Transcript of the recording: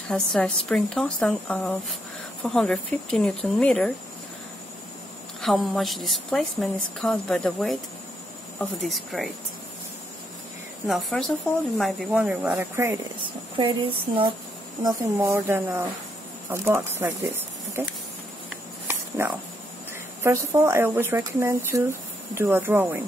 Has a spring constant of 450 Newton meter. How much displacement is caused by the weight of this crate? Now, first of all, you might be wondering what a crate is. A crate is nothing more than a box like this, okay? Now, first of all, I always recommend to do a drawing.